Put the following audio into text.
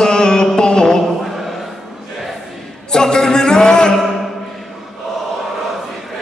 Să pot. S-a terminat!